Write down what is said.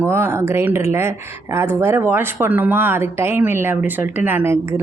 கிரைண்டரில். அது வேறு வாஷ் பண்ணணுமா, அதுக்கு டைம் இல்லை அப்படி சொல்லிட்டு நான்.